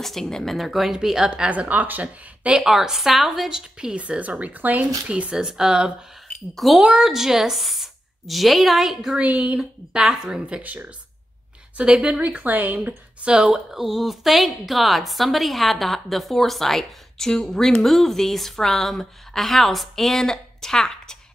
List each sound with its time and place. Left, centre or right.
0.0 s speech: centre
1.5 s a woman's voice: right
2.4 s a woman's voice: centre
3.4 s a woman's voice: centre
3.9 s speech: right
5.0 s a woman's voice: right
6.5 s speech: centre
9.2 s speech: right
9.6 s a woman's voice: centre
10.6 s a woman's voice: right
11.8 s speech: centre
12.2 s a woman's voice: right
13.2 s speech: centre